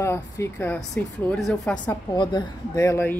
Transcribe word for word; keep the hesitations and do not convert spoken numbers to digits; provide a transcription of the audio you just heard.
Ela fica sem flores, eu faço a poda dela aí.